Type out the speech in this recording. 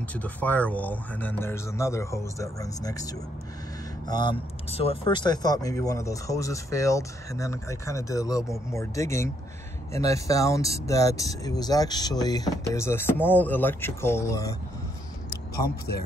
Into the firewall, and then there's another hose that runs next to it. So at first I thought maybe one of those hoses failed, and then I kind of did a little bit more digging, and I found that it was actually, there's a small electrical pump there.